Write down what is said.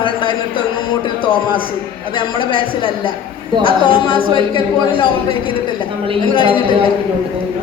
ഉണ്ടായിരുന്ന തെങ്ങുമൂട്ടിൽ തോമാസ്, അത് നമ്മുടെ ബാച്ചിലല്ല. ആ തോമാസ് ഒരിക്കൽ പോലും ഓവർടേക്ക് ചെയ്തിട്ടില്ല, അതിന് കഴിഞ്ഞിട്ടില്ല.